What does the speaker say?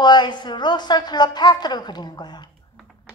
Wise로 circular path를 그리는 거예요.